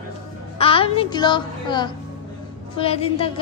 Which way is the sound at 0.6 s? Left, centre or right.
Centre.